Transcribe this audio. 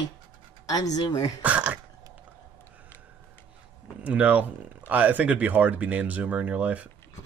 I'm Zoomer. No, I think it'd be hard to be named Zoomer in your life.